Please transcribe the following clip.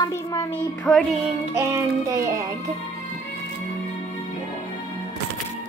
Zombie mummy pudding and a egg.